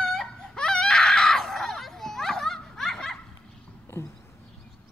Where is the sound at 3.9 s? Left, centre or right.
Left.